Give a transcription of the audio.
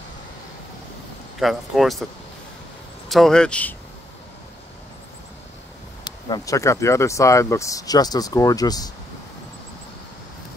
Got, of course, the tow hitch. Now check out the other side, looks just as gorgeous.